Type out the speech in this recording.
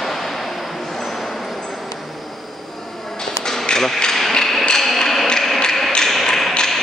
好了。